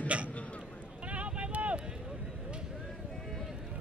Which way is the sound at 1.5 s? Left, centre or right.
Right.